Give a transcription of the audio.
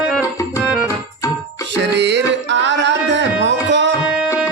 शरीर आराधे मोको।